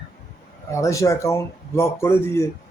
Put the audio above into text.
250 account block করে দিয়ে।